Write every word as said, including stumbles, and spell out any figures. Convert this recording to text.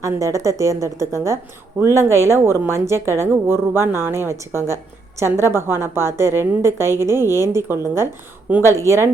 அந்த இடத்த தேர்ந்தெடுத்துக்கோங்க. உள்ளங்கையில் ஒரு மஞ்சக்கிழங்கு, ஒரு ரூபா நாணயம் வச்சுக்கோங்க. சந்திர பகவானை பார்த்து ரெண்டு கைகளையும் ஏந்தி கொள்ளுங்கள். உங்கள் இரண்டு.